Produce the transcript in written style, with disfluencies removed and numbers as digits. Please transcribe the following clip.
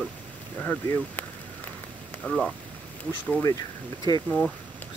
It'll help you a lot with storage. You can take more.